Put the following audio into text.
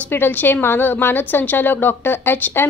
हॉस्पिटलचे मानद संचालक डॉक्टर HM.